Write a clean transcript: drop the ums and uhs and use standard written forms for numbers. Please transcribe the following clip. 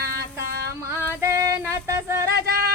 नाकामध्ये नत सरजा.